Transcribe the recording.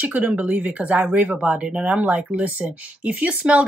She couldn't believe it because I rave about it. And I'm like, listen, if you smell